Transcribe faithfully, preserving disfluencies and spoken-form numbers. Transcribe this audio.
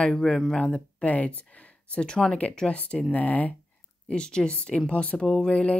No room around the bed. So trying to get dressed in there is just impossible, really.